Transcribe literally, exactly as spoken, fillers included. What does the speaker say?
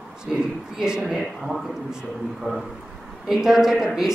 সেই রিক্রিয়েশনে আমাকে তুমি সঙ্গী করো। এইটা হচ্ছে একটা।